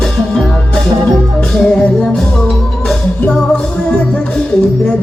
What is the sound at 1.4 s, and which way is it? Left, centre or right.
Music, left.